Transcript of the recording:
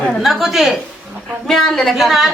नको ते. मी आणलेल्या.